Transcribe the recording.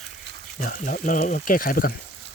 เดี๋ยวเราแก้ไขไปก่อน